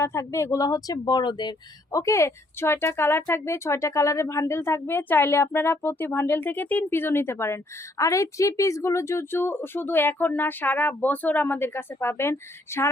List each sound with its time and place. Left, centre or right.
0.0 s speech: left
1.9 s speech: left